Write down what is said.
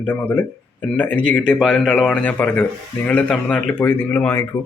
മുതൽ എനിക്ക് കിട്ടിയ പാലിന്റെ അളവാണ് ഞാൻ പറഞ്ഞത്. നിങ്ങൾ തമിഴ്നാട്ടിൽ പോയി നിങ്ങൾ വാങ്ങിക്കൂ.